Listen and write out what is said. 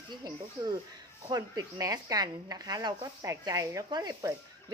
ที่เห็นก็คือคนปิดแมสกันนะคะ เราก็แปลกใจแล้วก็เลยเปิด